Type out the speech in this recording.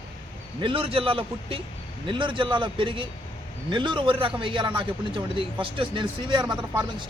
నెల్లూరు జిల్లాలో పుట్టి నెల్లూరు జిల్లాలో పెరిగి నెల్లూరు వరి రకం వేయాలని నాకు ఎప్పటి నుంచో ఉండేది. ఫస్ట్ నేను సివిఆర్ మాత్రం ఫార్మింగ్.